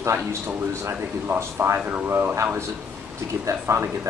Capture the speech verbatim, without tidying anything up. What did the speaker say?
Not used to losing. I think he lost five in a row. How is it to get that finally get that?